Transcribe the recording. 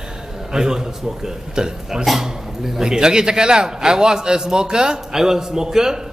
I was a smoker. Betul. Boleh lah. Okay, cakap lah. I was a smoker. I was a smoker.